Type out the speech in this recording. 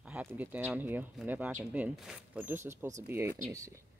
I have to get down here whenever I can bend. But this is supposed to be a, let me see.